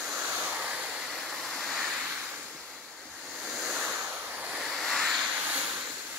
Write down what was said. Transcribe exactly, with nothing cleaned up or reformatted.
(no speech)